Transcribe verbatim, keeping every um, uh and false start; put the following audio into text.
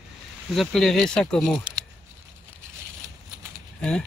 Vous appellerez ça comment? Hein?